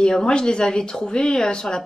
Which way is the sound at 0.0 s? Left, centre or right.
Centre.